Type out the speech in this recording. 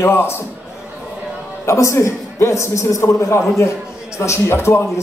Vás. Dáme si věc, my si dneska budeme hrát hodně z naší aktuální.